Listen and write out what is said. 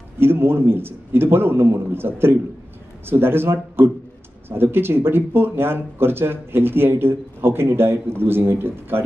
ഇത് മൂന്ന് മീൽസ്, ഇതുപോലെ ഒന്ന് മൂന്ന് മീൽസ്, അത്രയേ ഉള്ളൂ. So that is not good. അതൊക്കെ ചെയ്തു. ബട്ട് ഇപ്പോൾ ഞാൻ കുറച്ച് ഹെൽത്തി ആയിട്ട്, how can you diet with losing weight?